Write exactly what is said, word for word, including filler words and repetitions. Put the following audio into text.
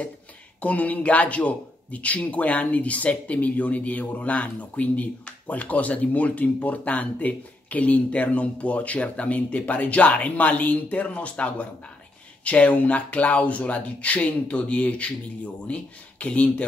Con un ingaggio di cinque anni di sette milioni di euro l'anno, quindi qualcosa di molto importante che l'Inter non può certamente pareggiare, ma l'Inter non sta a guardare. C'è una clausola di centodieci milioni che l'Inter